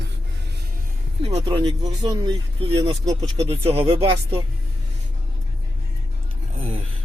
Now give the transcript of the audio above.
Кліматронік двохзонний. Тут є у нас кнопочка до цього Webasto.